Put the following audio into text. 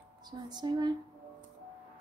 Rồi xoay qua.